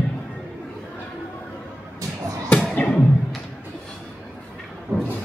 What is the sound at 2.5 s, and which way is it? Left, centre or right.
Music, left.